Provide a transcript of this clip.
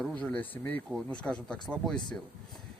Обнаружили сімейку, ну, скажімо так, слабої сили.